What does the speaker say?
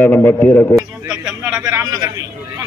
Number 13 को। रामनगर में।